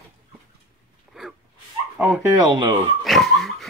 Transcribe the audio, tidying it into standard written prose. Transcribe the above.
Oh, hell no.